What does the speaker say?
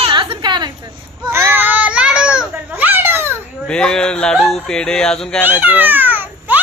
अजून काय आणायचं? लाडू, लाडू. भेळ, लाडू, पेढे, अजून काय आणायचं?